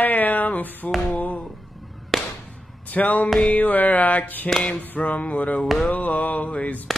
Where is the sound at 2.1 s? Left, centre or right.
Centre.